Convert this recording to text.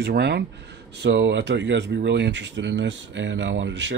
Around. So I thought you guys would be really interested in this, and I wanted to share.